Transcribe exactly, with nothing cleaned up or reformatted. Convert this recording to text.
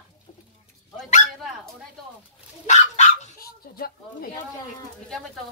O, ito, Ira. Una ito. O, bigyan mo, bigyan mo ito.